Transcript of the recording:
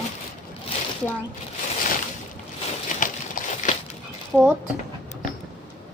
Yan. Pot.